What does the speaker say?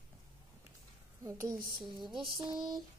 Rishi, Rishi.